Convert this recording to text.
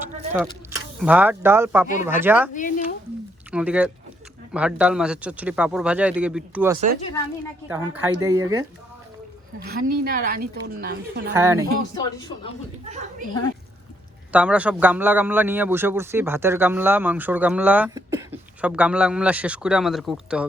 তো ভাত ডাল পাঁপড় ভাজা, ওদিকে ভাত ডাল মাছের চচ্চড়ি পাঁপড় ভাজা, এদিকে বিট্টু আছে। তখন খাই দেই আগে। রানী না রানী তোর নাম সোনা। খায়া নেই। তো আমরা সব গামলা গামলা নিয়ে বসে পড়ছি, ভাতের গামলা, মাংসর গামলা, সব গামলা গামলা শেষ করে আমাদেরকে উঠতে হবে।